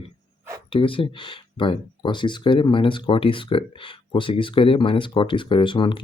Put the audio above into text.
ঠিক আছে? By cos square A minus cot square, cosec square A minus cot square A সমান কি?